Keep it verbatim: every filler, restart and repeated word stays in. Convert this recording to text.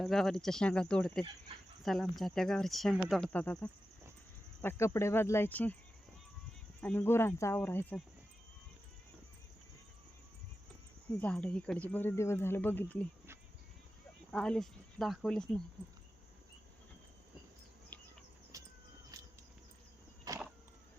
गवारीच्या शेंगा तोडते. चला, आमच्या त्या गवारीच्या शेंगा तोडतात आता. आता कपडे बदलायची आणि गुरांचं आवरायचं. झाडं इकडची बरेच दिवस झालं बघितली, आलेच दाखवलेच नाही.